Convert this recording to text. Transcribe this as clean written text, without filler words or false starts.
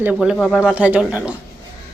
ভোলে বাবার মাথায় জল ঢালো।